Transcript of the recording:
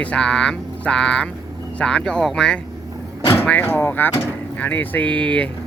3 3 3จะออกไหม ไม่ออกครับ อันนี้4